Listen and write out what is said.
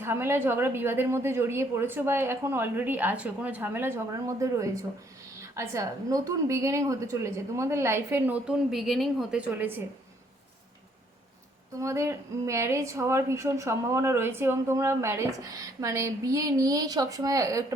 ঝামেলা, ঝগড়া, বিবাদের মধ্যে জড়িয়ে পড়েছো বা এখন অলরেডি আছো, কোনো ঝামেলা ঝগড়ার মধ্যে রয়েছো। আচ্ছা, নতুন বিগিনিং হতে চলেছে তোমাদের লাইফে, নতুন বিগিনিং হতে চলেছে। তোমাদের ম্যারেজ হওয়ার ভীষণ সম্ভাবনা রয়েছে এবং তোমরা ম্যারেজ মানে বিয়ে নিয়েই সবসময় একটা।